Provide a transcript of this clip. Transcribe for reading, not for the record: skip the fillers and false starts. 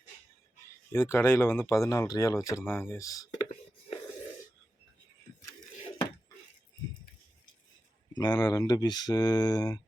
இது கடையில் வந்து 14 ரியால் வச்சுருந்தாங்க கைஸ். மேலே 2 பீஸு.